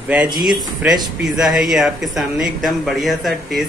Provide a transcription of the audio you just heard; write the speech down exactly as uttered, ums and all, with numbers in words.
Veggies fresh pizza है ये आपके सामने, एकदम बढ़िया सा टेस्ट।